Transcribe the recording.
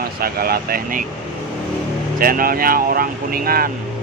Sagala Teknik. Channelnya orang Kuningan.